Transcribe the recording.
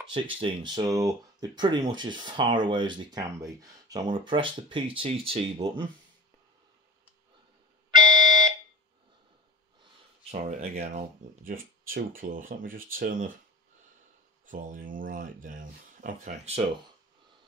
16, so they're pretty much as far away as they can be. So I'm going to press the PTT button. Sorry, again, I'll just too close. Let me just turn the volume right down. Okay, so